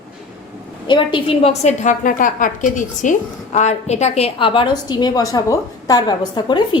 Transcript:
এবার টিফিন বক্সের ঢাকনাটা আটকে দিচ্ছি আর এটাকে আবারও স্টিমে বসাবো, তার ব্যবস্থা করে ফিরে।